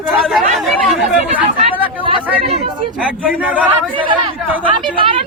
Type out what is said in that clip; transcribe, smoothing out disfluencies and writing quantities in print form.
একজন ম্যাডাম। আমি।